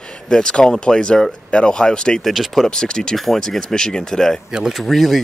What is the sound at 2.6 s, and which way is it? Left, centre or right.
Speech, centre.